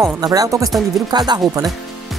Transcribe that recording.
Bom, na verdade eu tô com esse tanto de vida por causa da roupa, né?